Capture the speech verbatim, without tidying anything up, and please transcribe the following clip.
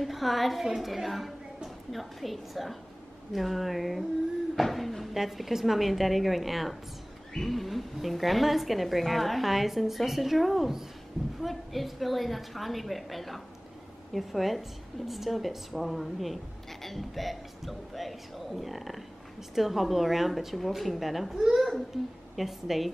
Pie for dinner, not pizza. No. That's because Mummy and Daddy are going out. Mm-hmm. And Grandma's going to bring over pies and sausage rolls. Foot is feeling a tiny bit better. Your foot? It's still a bit swollen, hey? And but still very sore. Yeah. You still hobble around, but you're walking better. Mm-hmm. Yesterday you